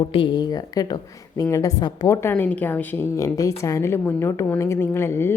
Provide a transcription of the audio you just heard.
ചെയ്യുക കേട്ടോ. നിങ്ങളുടെ സപ്പോർട്ടാണ് എനിക്ക് ആവശ്യം. എന്റെ ഈ ചാനൽ മുന്നോട്ട് പോകണമെങ്കിൽ നിങ്ങളെല്ലാവരും.